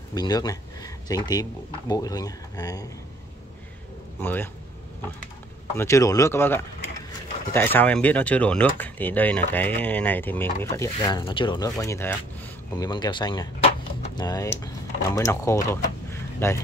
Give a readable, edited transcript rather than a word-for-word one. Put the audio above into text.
Bình nước này dính tí bụi thôi nhá. Đấy. Mới không? Nó chưa đổ nước các bác ạ. Thì tại sao em biết nó chưa đổ nước? Thì đây là cái này thì mình mới phát hiện ra là nó chưa đổ nước, các bác nhìn thấy không? Một miếng băng keo xanh này. Đấy, nó mới nọc khô thôi. Đây.